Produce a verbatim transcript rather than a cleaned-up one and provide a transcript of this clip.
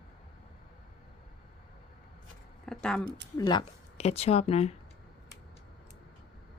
ถ้าตามหลักเอดชอบนะ